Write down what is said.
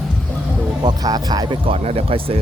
ดูพ่อค้าขายไปก่อนนะเดี๋ยวค่อยซื้อ